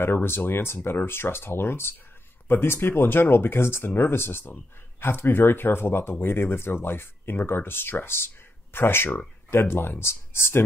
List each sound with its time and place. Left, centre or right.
0.0 s speech: left